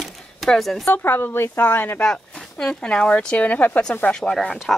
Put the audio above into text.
Frozen. They'll probably thaw in about an hour or two, and if I put some fresh water on top.